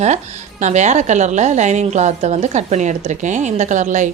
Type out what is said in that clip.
நான் வேறு கலரில் லைனிங் கிளாத்தை வந்து கட் பண்ணி எடுத்திருக்கேன். இந்த கலரில்.